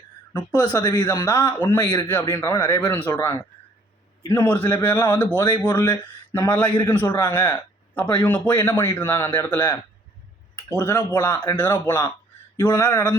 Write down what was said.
30% தான் உண்மை இருக்குது அப்படின்ற மாதிரி நிறைய பேர் வந்து சொல்கிறாங்க. இன்னும் ஒரு சில பேர்லாம் வந்து போதைப் பொருள் இந்த மாதிரிலாம் இருக்குன்னு சொல்கிறாங்க. அப்புறம் இவங்க போய் என்ன பண்ணிகிட்டு இருந்தாங்க அந்த இடத்துல? ஒரு தடவை போகலாம், ரெண்டு தடவை போகலாம், இவ்வளோ நேரம் நடந்து.